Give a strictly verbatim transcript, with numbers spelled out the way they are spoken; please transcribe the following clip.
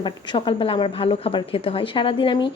But সকালবেলা আমার ভালো খাবার খেতে হয়। সারাদিন আমি।